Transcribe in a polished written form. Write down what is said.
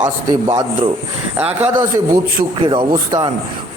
আসতে বাধ্য। একাদশে বুধ শুক্রের অবস্থান।